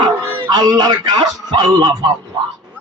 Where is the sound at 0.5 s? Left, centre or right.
Right.